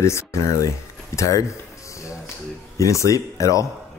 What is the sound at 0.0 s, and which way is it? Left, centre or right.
Speech, left.